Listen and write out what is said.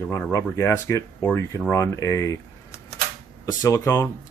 You run a rubber gasket, or you can run a silicone.